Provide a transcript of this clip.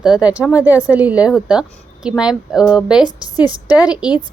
तर त्याच्यामध्ये असं लिहिलं होतं की "My best sister is."